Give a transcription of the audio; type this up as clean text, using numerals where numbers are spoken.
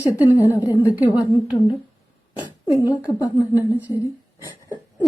ദേഷ്യത്തിന് ഞാൻ അവരെന്തൊക്കെയോ പറഞ്ഞിട്ടുണ്ട്. നിങ്ങളൊക്കെ പറഞ്ഞതാണ് ശരി.